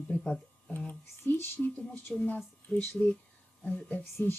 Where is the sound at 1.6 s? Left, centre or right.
Left.